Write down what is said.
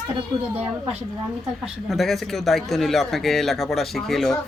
তারা করে দেয়, আমার পাশে দাঁড়ায়, আমি তার পাশে দাঁড়াই। দেখা যাচ্ছে কেউ দায়িত্ব নিল, আপনাকে লেখাপড়া শিখিলো।